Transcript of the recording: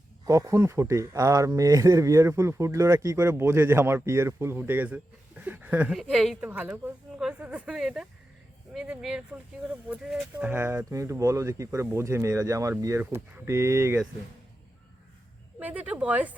কখন ফোটে? আর মেয়েদের বিয়ের ফুল ফুটলে ওরা কি করে বোঝে যে আমার বিয়ের ফুল ফুটে গেছে? এই তো ভালো কোশ্চেন করছো তুমি। এটা মেয়েদের বিয়ের ফুল কি করে বোঝা যায় তো? হ্যাঁ, তুমি একটু বলো যে কি করে বোঝে মেয়েরা যে আমার বিয়ের ফুল ফুটে গেছে। মেয়েদের একটা বয়স।